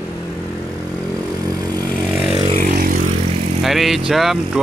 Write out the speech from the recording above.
Nah, ini jam